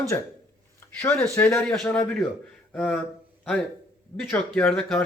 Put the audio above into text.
Ancak şöyle şeyler yaşanabiliyor. Hani birçok yerde.